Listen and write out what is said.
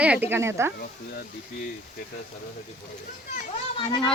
या ठिकाणी आता. डीपी स्टेटस सर्वांसाठी. आणि हा.